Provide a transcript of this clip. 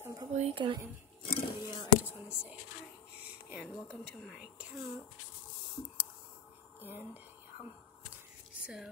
I'm probably gonna end the video. I just want to say hi and welcome to my account. And yeah, so.